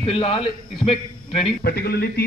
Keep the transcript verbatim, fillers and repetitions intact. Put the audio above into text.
फिलहाल इसमें training particularly तीन।